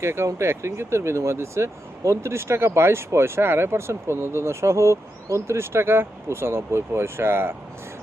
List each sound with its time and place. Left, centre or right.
0.0 s speech: right